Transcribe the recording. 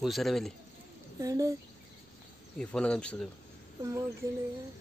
ఊసరవెల్లి ఈ ఫోన్లో కనిపిస్తుంది.